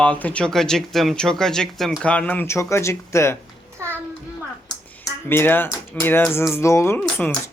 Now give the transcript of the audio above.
Altı çok acıktım, çok acıktım. Karnım çok acıktı. Tamam. Biraz hızlı olur musunuz?